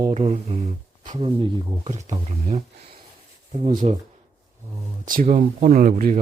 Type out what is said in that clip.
풀을 먹이고 그랬다고 그러네요. 그러면서 지금 오늘 우리가.